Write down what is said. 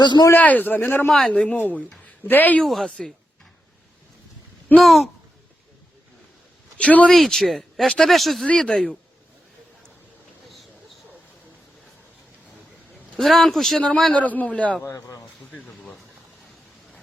Розмовляю з вами нормальною мовою. Де югаси? Ну, чоловіче, я ж тебе щось звідаю. Зранку ще нормально розмовляв. Давай, правильно, ступіться, будь ласка.